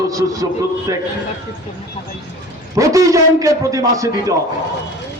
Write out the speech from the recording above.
শস্য প্রত্যেক প্রতিজনকে প্রতি মাসে দিতে হবে।